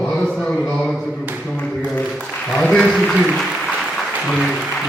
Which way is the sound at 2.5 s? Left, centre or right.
Centre.